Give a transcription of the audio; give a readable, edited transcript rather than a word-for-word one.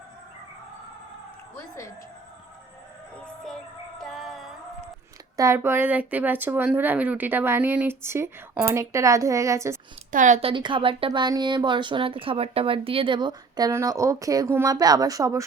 তারপরে দেখতেই পাচ্ছ বন্ধুরা, আমি রুটিটা বানিয়ে নিচ্ছি। অনেকটা রাত হয়ে গেছে, তাড়াতাড়ি খাবারটা বানিয়ে বড় সোনাকে খাবার টাবার দিয়ে দেবো, কেননা ও খেয়ে ঘুমাবে, আবার সব।